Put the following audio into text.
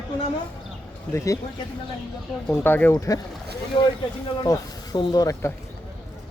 দেখি কোনটা আগে উঠে। ও সুন্দর একটা।